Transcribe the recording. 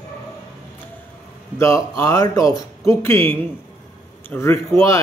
The art of cooking requires.